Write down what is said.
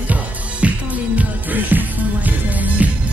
Entend les notes d'une chanson lointaine.